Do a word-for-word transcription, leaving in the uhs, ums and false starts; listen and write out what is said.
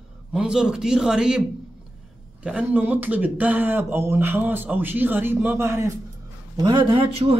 منظره كتير غريب، كأنه مطلي بالذهب أو نحاس أو شيء غريب ما بعرف. وهذا هاد شو؟